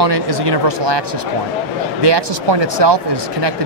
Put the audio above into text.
Is a universal access point. The access point itself is connected